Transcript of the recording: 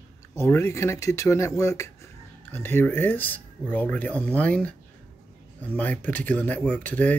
Already connected to a network, and here it is. We're already online, and my particular network today